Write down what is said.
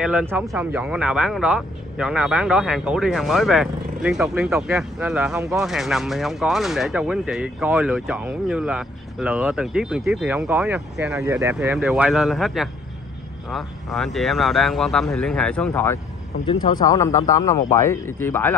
Lên sóng xong dọn con nào bán con đó, dọn nào bán đó, hàng cũ đi hàng mới về liên tục liên tục nha. Nên là không có hàng nằm thì không có, nên để cho quý anh chị coi lựa chọn cũng như là lựa từng chiếc từng chiếc thì không có nha. Xe nào về đẹp thì em đều quay lên hết nha. Đó, rồi anh chị em nào đang quan tâm thì liên hệ số điện thoại 0966 588 517, địa chỉ bãi là.